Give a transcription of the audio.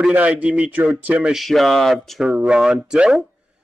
49, Dmytro Timashov, Toronto.